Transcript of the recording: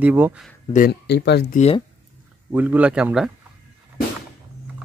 দিব। দেন এই পাশ দিয়ে উইলগুলাকে আমরা।